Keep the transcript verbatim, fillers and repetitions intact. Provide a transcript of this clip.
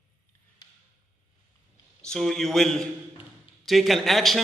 So you will take an action.